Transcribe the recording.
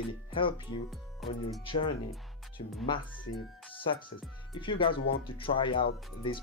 Help you on your journey to massive success. If you guys want to try out this